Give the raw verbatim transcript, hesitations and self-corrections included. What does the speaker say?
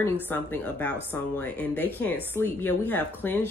Something about someone and they can't sleep. Yeah, we have cleanse.